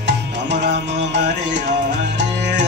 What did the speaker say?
Rama Rama, Hare Hare.